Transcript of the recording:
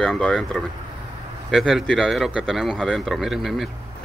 Ando adentro, miren. Este es el tiradero que tenemos adentro, miren, miren, miren.